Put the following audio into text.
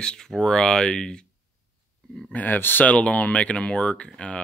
Where I have settled on making them work.